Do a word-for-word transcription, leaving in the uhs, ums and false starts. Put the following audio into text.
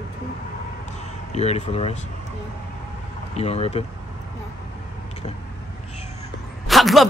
You ready for the race? Yeah. You gonna rip it? Yeah. Okay. I love.